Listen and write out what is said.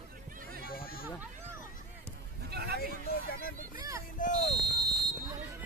Jangan begitu, Indo.